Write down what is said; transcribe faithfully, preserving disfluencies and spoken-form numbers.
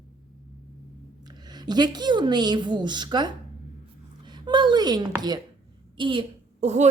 Які у неї вушка? Маленькі і.